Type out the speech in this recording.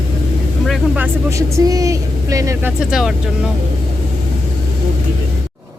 আমরা এখন বাসে বসেছি প্লেনের কাছে যাওয়ার জন্য।